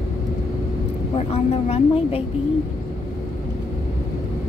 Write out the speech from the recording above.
We're on the runway, baby.